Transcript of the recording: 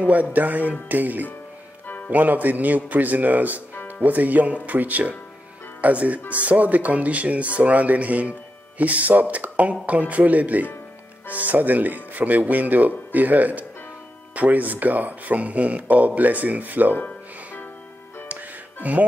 Were dying daily. One of the new prisoners was a young preacher. As he saw the conditions surrounding him, he sobbed uncontrollably. Suddenly, from a window, he heard, "Praise God, from whom all blessings flow." More